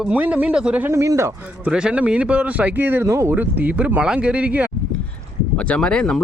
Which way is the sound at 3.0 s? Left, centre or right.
Right.